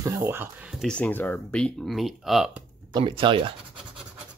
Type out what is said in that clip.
Wow, these things are beating me up. Let me tell you.